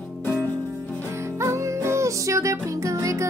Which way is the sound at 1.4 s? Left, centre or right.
Right.